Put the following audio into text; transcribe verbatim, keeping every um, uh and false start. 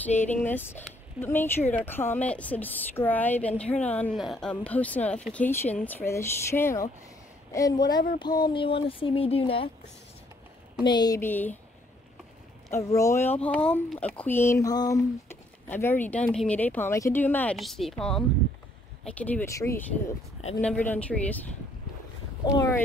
Stating this, but make sure to comment, subscribe, and turn on um, post notifications for this channel. And whatever palm you want to see me do next, maybe a royal palm, a queen palm. I've already done Pygmy date palm. I could do a majesty palm. I could do a tree too. I've never done trees. Or